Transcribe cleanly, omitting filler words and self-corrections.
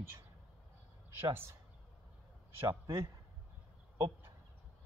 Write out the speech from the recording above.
5, 6, 7, 8.